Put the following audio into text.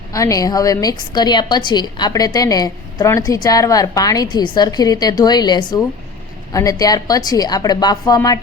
અને હવે મિક્સ કર્યા પછી આપણે તેને 3થી 4 વાર પાણીથી સરખી રીતે ધોઈ લેશું અને ત્યાર પછી આપણે બાફવા માટે.